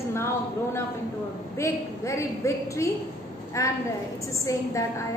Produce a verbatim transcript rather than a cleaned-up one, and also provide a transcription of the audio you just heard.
Now grown up into a big, very big tree, and uh, it's saying that I